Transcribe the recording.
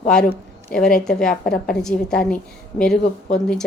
వారు ఎవరైతే వ్యాపార పని జీవితాన్ని మెరుగు పొందించ.